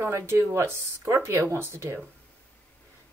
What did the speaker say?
Going to do what Scorpio wants to do.